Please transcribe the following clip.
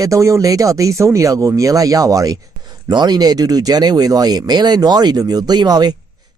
အတုံးယုံလဲကြသေးဆုံးနေတာကိုမြင်လိုက်ရပါတယ်။နွားရီနဲ့အတူတူကြံနေဝင်သွားရင်မင်းလည်းနွားရီလိုမျိုးသေမှာပဲ။